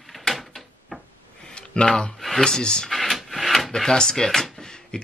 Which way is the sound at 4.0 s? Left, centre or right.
Centre.